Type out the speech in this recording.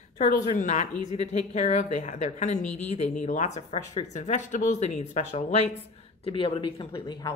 Turtles are not easy to take care of. They're kind of needy. They need lots of fresh fruits and vegetables. They need special lights to be able to be completely healthy.